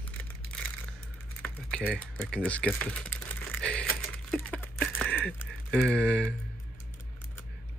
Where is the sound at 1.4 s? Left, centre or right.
Centre.